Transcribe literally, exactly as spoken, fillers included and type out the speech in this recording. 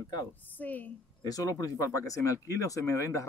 Mercado. Sí. Eso es lo principal, para que se me alquile o se me venda.